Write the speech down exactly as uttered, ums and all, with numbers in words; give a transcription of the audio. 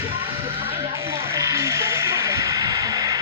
To find out more.